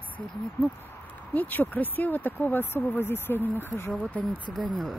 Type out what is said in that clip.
Или нет? Ну, ничего красивого такого особого здесь я не нахожу. А вот они, цыгане,